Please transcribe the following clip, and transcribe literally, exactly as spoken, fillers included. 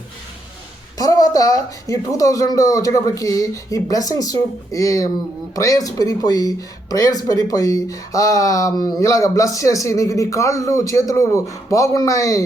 తర్వాత ఈ two thousand వచ్చేటప్పటికి ఈ బ్లెస్సింగ్స్, ఈ ప్రేయర్స్ పెరిగిపోయి ప్రేయర్స్ పెరిగిపోయి ఆ, ఇలాగ బ్లెస్ చేసి నీకు నీ కాళ్ళు చేతులు బాగున్నాయి.